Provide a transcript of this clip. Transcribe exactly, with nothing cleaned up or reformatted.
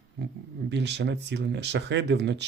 Більше націлене. Шахеди вночі.